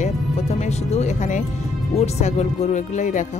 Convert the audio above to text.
প্রথমে শুধু এখানে উট, ছাগল, গরু এগুলাই রাখা।